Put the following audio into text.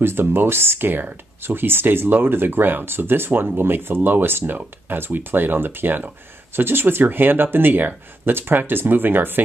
who's the most scared. So he stays low to the ground. So this one will make the lowest note as we play it on the piano. So just with your hand up in the air, let's practice moving our fingers.